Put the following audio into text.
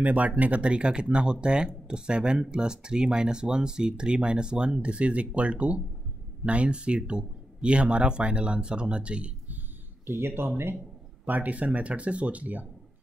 में बांटने का तरीका कितना होता है, तो 7 + 3 - 1 C3 - 1 this is equal to 9 C2। ये हमारा फाइनल आंसर होना चाहिए। तो ये तो हमने पार्टीशन मेथड से सोच लिया।